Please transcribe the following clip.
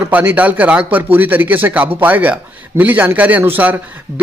पानी डालकर आग पर पूरी तरीके से काबू पाया गया। मिली जानकारी अनुसार।